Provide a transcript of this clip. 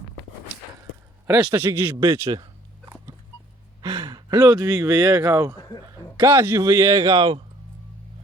Reszta się gdzieś byczy. Ludwik wyjechał. Kaziu wyjechał.